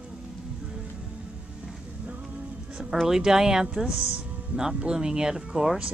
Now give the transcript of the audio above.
Some early dianthus, not blooming yet, of course.